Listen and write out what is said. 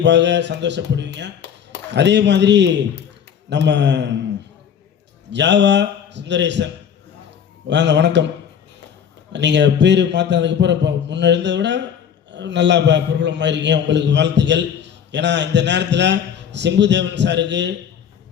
கண்டிப்பாக சந்தோஷப்படுவீங்க. அதே மாதிரி நம்ம ஜாவா சுந்தரேசன், வாங்க வணக்கம். நீங்கள் பேர் மாற்றினதுக்கப்புறம் இப்போ முன்ன இருந்ததை விட நல்லா பிரபலமாயிருக்கீங்க. உங்களுக்கு வாழ்த்துக்கள். ஏன்னா இந்த நேரத்தில் சிம்புதேவன் சாருக்கு.